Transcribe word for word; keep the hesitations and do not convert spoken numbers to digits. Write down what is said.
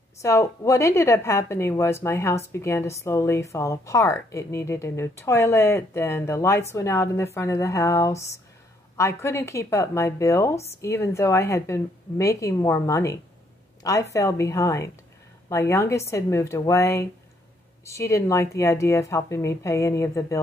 So what ended up happening was my house began to slowly fall apart. It needed a new toilet. Then the lights went out in the front of the house. I couldn't keep up my bills, even though I had been making more money. I fell behind. My youngest had moved away. She didn't like the idea of helping me pay any of the bills.